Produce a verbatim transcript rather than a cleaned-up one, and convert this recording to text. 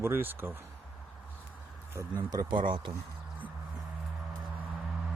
Бризкав одним препаратом.